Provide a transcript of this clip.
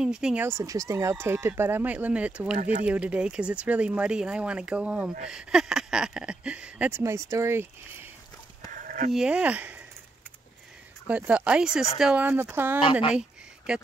Anything else interesting, I'll tape it, but I might limit it to one video today because it's really muddy and I want to go home. That's my story. Yeah. But the ice is still on the pond and they got